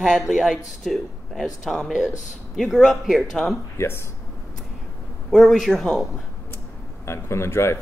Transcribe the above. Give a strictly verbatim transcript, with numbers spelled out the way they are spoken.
Hadleyites too, as Tom is. You grew up here, Tom. Yes. Where was your home? On Quinlan Drive.